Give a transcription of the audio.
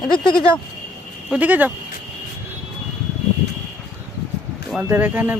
এদিক থেকে যাও, ওদিকে যাও। তোমাদের এখানে।